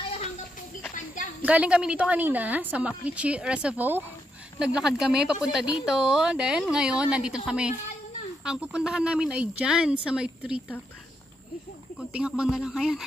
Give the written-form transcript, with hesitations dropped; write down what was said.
Galing kami dito kanina sa MacRitchie Reservoir. Naglakad kami papunta dito. Then, ngayon, nandito kami. Ang pupuntahan namin ay dyan sa may treetop. Kunting hakbang na lang. Ayan.